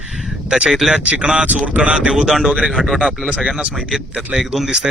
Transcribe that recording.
त्याच्या इथल्या चिकणा, चोरकणा, देऊळदांड वगैरे घाटवाटा आपल्याला सगळ्यांनाच माहिती आहेत. त्यातलं एक दोन दिसत.